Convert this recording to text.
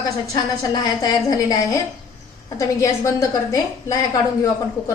कशा छान अशा लाह्या तयार झालेल्या आहेत. आता मी गॅस बंद करते. लाह्या काढून घेऊ आपण कुकर.